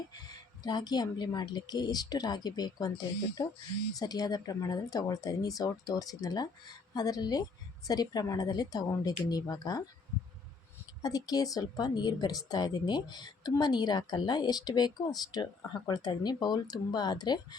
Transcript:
ರಾಗಿ ಅಂಬಲಿ ಮಾಡಲಿಕ್ಕೆ ಎಷ್ಟು ರಾಗಿ ಬೇಕು ಅಂತ ಹೇಳ್ಬಿಟ್ಟು ಸರಿಯಾದ ಪ್ರಮಾಣದಲ್ಲಿ ತೊಗೊಳ್ತಾ ಇದ್ದೀನಿ. ಈ ಸೌಟು ತೋರಿಸಿದ್ನಲ್ಲ, ಅದರಲ್ಲಿ ಸರಿ ಪ್ರಮಾಣದಲ್ಲಿ ತೊಗೊಂಡಿದ್ದೀನಿ. ಇವಾಗ ಅದಕ್ಕೆ ಸ್ವಲ್ಪ ನೀರು ಬೆರೆಸ್ತಾ ಇದ್ದೀನಿ. ತುಂಬ ನೀರು ಹಾಕಲ್ಲ, ಎಷ್ಟು ಬೇಕೋ ಅಷ್ಟು ಹಾಕ್ಕೊಳ್ತಾ ಇದ್ದೀನಿ. ಬೌಲ್ ತುಂಬ ಆದರೆ.